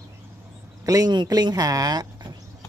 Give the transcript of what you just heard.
กลิ้ง กลิ้งหา